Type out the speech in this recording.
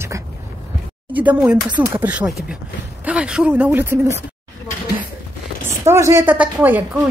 Иди домой, он посылка пришла тебе. Давай, шуруй, на улице минус. Что же это такое?